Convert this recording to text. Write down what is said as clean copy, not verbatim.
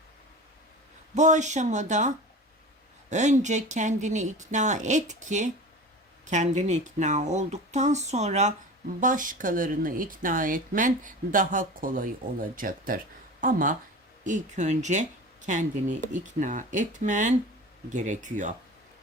Bu aşamada önce kendini ikna et ki kendini ikna olduktan sonra başkalarını ikna etmen daha kolay olacaktır. Ama ilk önce kendini ikna etmen gerekiyor.